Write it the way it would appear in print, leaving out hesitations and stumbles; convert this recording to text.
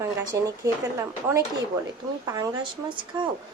পাঙ্গাস এনে খেয়ে ফেললাম। অনেকেই বলে তুমি পাঙ্গাস মাছ খাও?